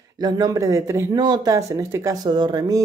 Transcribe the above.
Los nombres de tres notas, en este caso do, re, mi.